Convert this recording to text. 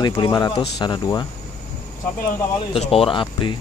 1500 ada dua. Terus power AB.